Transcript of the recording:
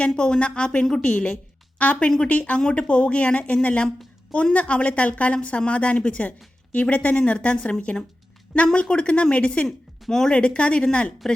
പോകുന്ന ആ പെൺകുട്ടിയില്ലേ, ആ പെൺകുട്ടി അങ്ങോട്ട് പോവുകയാണ് എന്നെല്ലാം ഒന്ന് അവളെ തൽക്കാലം സമാധാനിപ്പിച്ച് ഇവിടെ തന്നെ നിർത്താൻ ശ്രമിക്കണം. നമ്മൾ കൊടുക്കുന്ന മെഡിസിൻ മോൾ എടുക്കാതിരുന്നാൽ.